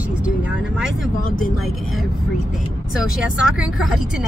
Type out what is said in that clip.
She's doing now, and Amaia's involved in like everything. So she has soccer and karate tonight.